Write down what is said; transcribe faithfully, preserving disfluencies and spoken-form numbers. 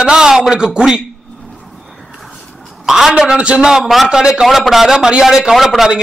தான் அவங்களுக்கு குறி. ஆண்டவர் நினைச்சிருந்தா மார்த்தாளே கவலைப்படாத, மரியாளே கவலைப்படாதீங்க.